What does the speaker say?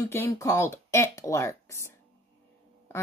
Game called Antlers.